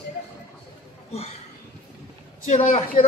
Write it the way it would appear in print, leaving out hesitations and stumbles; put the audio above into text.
谢谢大家，谢谢。